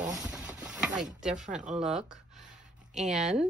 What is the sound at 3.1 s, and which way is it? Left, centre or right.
Speech, centre.